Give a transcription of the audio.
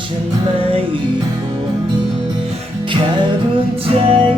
ฉันไม่คง แค่ดวงใจ